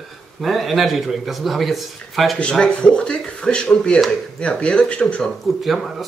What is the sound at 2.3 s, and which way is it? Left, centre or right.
Speech, centre.